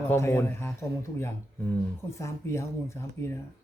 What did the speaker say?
ข้อมูล ใครอะไรหาข้อมูลทุกอย่าง อืม คน3 ปีหาข้อมูล3 ปีนะ